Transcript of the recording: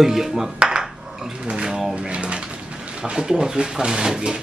Oh iya, maaf. Ini ngomel-ngomel. Aku tuh nggak suka ngomong gitu.